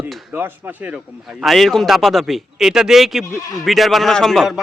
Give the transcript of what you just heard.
10 মাসে এরকম ভাই। আর এরকম দাপাদাপি, এটা দিয়ে কি বিডার বানানো সম্ভব?